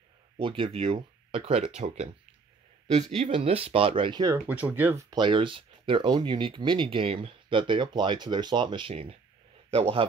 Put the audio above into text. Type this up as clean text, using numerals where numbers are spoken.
will give you a credit token. There's even this spot right here, which will give players their own unique mini game that they apply to their slot machine that will have